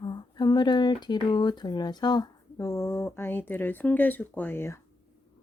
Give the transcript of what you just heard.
편물을 뒤로 돌려서 요 아이들을 숨겨줄 거예요.